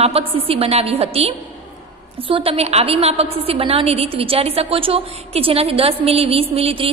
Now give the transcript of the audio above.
માપક શીશી બનાવી હતી. શું તમે આવી માપક શીશી બનાવવાની રીત વિચારી શકો છો કે જેનાથી 10 મિલી, 20 મિલી, 30